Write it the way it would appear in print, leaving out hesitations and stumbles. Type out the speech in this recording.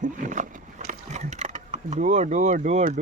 Duo duo duo.